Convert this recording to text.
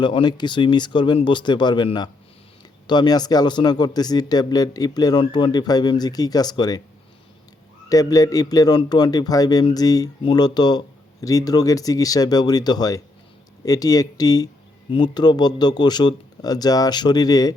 অনেক কিছুই মিস করবেন, বুঝতে পারবেন না। তো আমি আজকে আলোচনা করতেছি ট্যাবলেট ইপ্লেরন 25 mg কী কাজ করে। ট্যাবলেট ইপ্লেরন 25 mg মূলত হৃদরোগের চিকিৎসায় ব্যবহৃত হয়। এটি একটি মূত্রবর্ধক ওষুধ যা শরীরে।